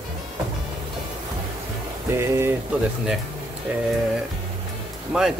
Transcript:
ですね、前と